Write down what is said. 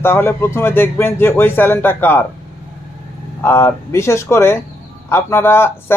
তাহলে প্রথমে দেখবেন যে ওই চ্যানেলটা কার। আর বিশেষ করে আপনারা।